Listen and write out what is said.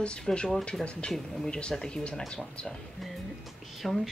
Visual 2002, and we just said that he was the next one, so. And then.